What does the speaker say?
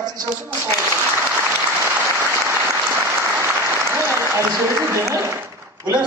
Çalışır mı? Alisheringiz demak, bular.